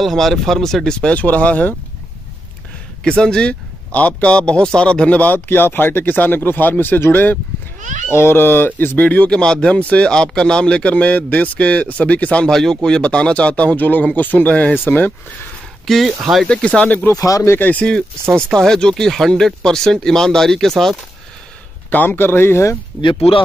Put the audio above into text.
हमारे फर्म से डिस्पैच हो रहा है। किशन जी, आपका बहुत सारा धन्यवाद कि आप हाईटेक किसान एग्रो फार्म से जुड़े और इस वीडियो के माध्यम से आपका नाम लेकर मैं देश के सभी किसान भाइयों को ये बताना चाहता हूँ, जो लोग हमको सुन रहे हैं इस समय, कि हाईटेक किसान एग्रो फार्म एक ऐसी संस्था है जो कि 100% ईमानदारी के साथ काम कर रही है। ये पूरा।